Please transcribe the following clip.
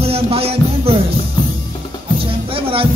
Sangguniang Bayan members. At syempre, maraming